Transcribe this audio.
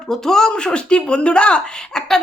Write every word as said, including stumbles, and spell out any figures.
প্রথম ষষ্ঠী বন্ধুরা, একটা।